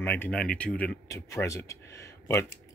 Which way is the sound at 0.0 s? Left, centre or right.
Centre.